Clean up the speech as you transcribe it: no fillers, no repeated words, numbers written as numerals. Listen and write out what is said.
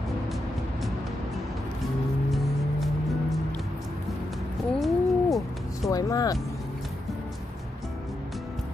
อู้สวยมาก